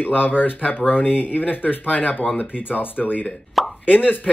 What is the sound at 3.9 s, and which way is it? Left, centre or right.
Speech, left.